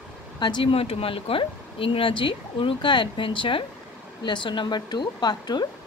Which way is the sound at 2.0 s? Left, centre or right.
Left.